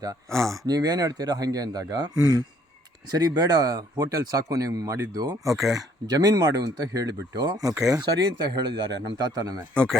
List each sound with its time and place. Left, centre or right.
0.3 s speech: centre
0.6 s speech: right
3.1 s speech: right
5.5 s speech: centre
6.1 s speech: right
9.2 s speech: right
9.7 s speech: centre